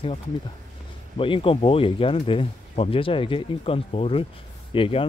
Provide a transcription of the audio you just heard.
생각합니다. 뭐 인권 보호 얘기하는데 범죄자에게 인권 보호를 얘기하는.